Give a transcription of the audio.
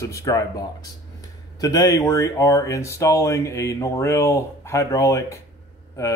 Subscribe box. Today we are installing a Noryl hydraulic